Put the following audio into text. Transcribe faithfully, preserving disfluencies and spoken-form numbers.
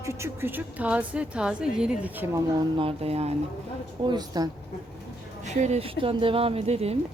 Küçük küçük taze taze yeni dikim ama onlar da yani. O yüzden. Şöyle şuradan devam edelim.